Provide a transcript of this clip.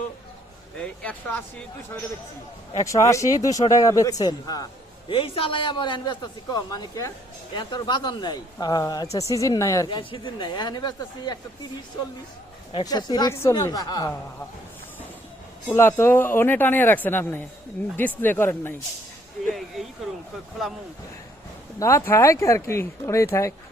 এই 180 200 করে বেচছি। 180 200 টাকা বেচছেন। হ্যাঁ, এই চালাই আবার এখন ব্যস্ত আছি কম, মানে কে এখন তোর বাজার নাই। আচ্ছা, সিজন নাই আর কি। এখন সিজন নাই, এখন ব্যস্ত আছি 130 40। 130 40। হ্যাঁ। পোলা তো অনেক টানিয়ে রাখছেন আপনি, ডিসপ্লে করেন নাই। এই করুম খোলা মুখ। না থাক আর কি, অনেক থাক।